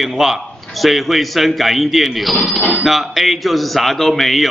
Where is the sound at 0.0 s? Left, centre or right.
Centre.